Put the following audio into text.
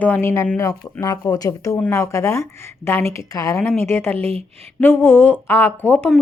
అని నాకు చెబుతూ ఉన్నావు కదా, దానికి కారణం ఇదే తల్లి. నువ్వు ఆ కోపంలో.